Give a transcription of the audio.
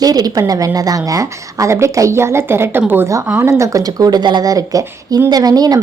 Ready பண்ண வெண்ணெய் தாங்க. அதை அப்படியே கையால் திரட்டும் போது ஆனந்தம் கொஞ்சம் கூடுதலாக தான் இருக்குது. இந்த வெண்ணெயை நம்ம